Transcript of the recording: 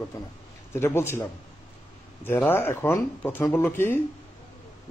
করতো না। যেটা বলছিলাম, যারা এখন প্রথমে বললো কি?